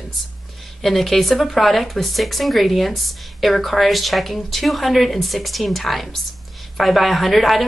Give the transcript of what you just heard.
In the case of a product with 6 ingredients, it requires checking 216 times. If I buy 100 items